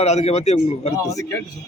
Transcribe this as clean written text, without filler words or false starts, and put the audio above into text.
அதுக்கு பற்றி உங்களுக்கு கருத்து? கேட்டு.